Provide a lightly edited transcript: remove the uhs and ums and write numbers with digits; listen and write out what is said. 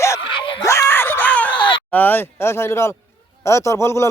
এই এই শাহিনুরাল, এই তোর বলগুলো।